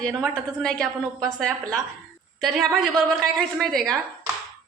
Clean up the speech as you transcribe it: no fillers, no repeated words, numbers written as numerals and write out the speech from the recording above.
आणि वाटतच नाही की आपण उपवास आहे आपला. तर ह्या भाजीबरोबर काय खायचं माहिती आहे का?